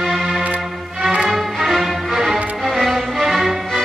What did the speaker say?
(no speech)